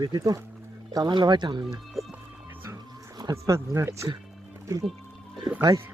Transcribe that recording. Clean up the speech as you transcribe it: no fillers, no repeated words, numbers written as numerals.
বেশি তো টানালে ভাই টানে না, হাসপাত ঘোরাচ্ছে কিন্তু ভাই।